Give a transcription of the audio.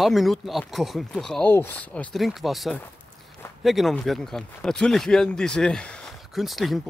Minuten Abkochen durchaus als Trinkwasser hergenommen werden kann. Natürlich werden diese künstlichen